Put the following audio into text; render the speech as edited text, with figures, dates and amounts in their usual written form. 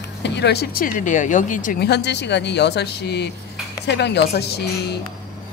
1월 17일이에요. 여기 지금 현재 시간이 6시, 새벽 6시.